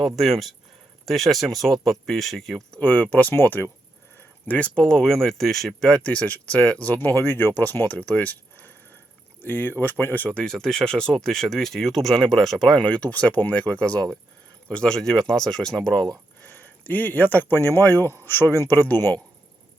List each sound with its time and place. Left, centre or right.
0.0 s speech: centre
2.8 s speech: left
3.3 s speech: left
4.4 s speech: left
4.8 s speech: centre
6.1 s speech: left
7.0 s speech: left
10.2 s speech: centre
12.9 s speech: left
16.4 s speech: left
18.7 s speech: left